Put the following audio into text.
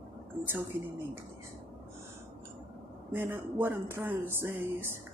I'm talking in English. Man, what I'm trying to say is,